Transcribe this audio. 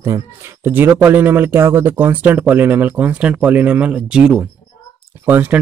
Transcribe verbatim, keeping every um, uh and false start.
हैं। तो zero polynomial क्या होगा? तो constant polynomial, constant polynomial zero, constant.